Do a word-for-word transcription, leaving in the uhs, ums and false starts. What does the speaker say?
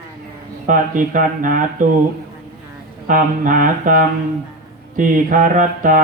ปฏิคันหาตุ อัมหากัง ทีคารตา